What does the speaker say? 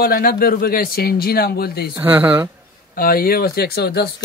वाला 90 रुपए का, CNG नाम बोलते हैं इसको। हाँ। ये बस 110।